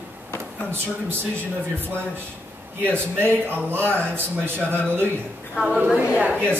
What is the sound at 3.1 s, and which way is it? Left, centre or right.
Speech, right.